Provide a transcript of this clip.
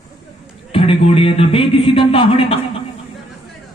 ತಡೆಗೋಡೆಯನ್ನು ಭೇದಿಸಿದಂತಹ ಹೊಡೆತ.